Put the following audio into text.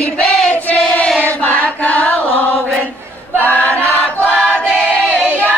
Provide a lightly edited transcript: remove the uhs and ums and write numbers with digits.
Пече бакаловен, па накладе.